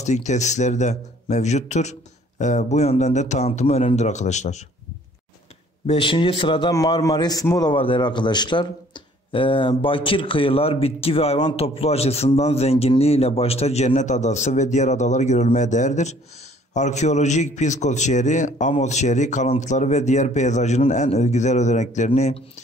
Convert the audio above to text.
Tesisleri de mevcuttur. Bu yönden de tanıtımı önemlidir arkadaşlar. 5. sırada Marmaris Muğla var değerli arkadaşlar. Bakir kıyılar bitki ve hayvan topluluğu açısından zenginliğiyle başta Cennet Adası ve diğer adalar görülmeye değerdir. Arkeolojik Piskos şehri, Amos şehri kalıntıları ve diğer peyzajının en güzel örneklerini